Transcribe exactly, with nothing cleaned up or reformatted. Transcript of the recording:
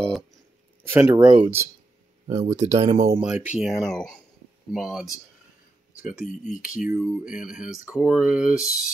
Uh, Fender Rhodes uh, with the Dynamo My Piano mods. It's got the E Q and it has the chorus.